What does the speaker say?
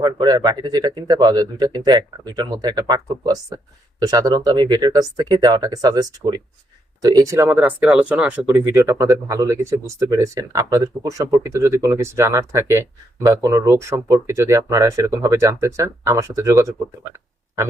করে আর বাহিরে যেটা কিনতে পাওয়া যায় দুইটা কিন্তু এক না, দুইটার মধ্যে একটা পার্থক্য আছে। তো সাধারণত আমি ভেটের কাছ থেকে দেওয়াটাকে সাজেস্ট করি। তো এই ছিল আমাদের আজকের আলোচনা। আশা করি ভিডিওটা আপনাদের ভালো লেগেছে, বুঝতে পেরেছেন। আপনাদের কুকুর সম্পর্কিত যদি কোনো কিছু জানার থাকে বা কোনো রোগ সম্পর্কে যদি আপনারা সেরকম ভাবে জানতে চান, আমার সাথে যোগাযোগ করতে পারেন। আমি।